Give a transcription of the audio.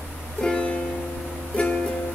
(no speech)